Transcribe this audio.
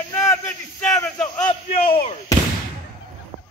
957, so up yours.